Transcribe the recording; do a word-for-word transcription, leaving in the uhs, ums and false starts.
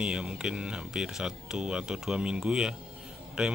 Ya, mungkin hampir satu atau dua minggu ya.